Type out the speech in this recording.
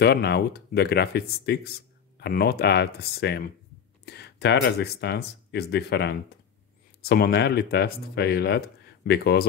Turn out the graphite sticks are not all the same. Their resistance is different. Some on early test failed because